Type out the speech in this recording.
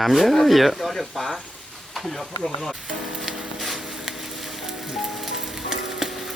ำเยอะเยอะ เรียกป๋า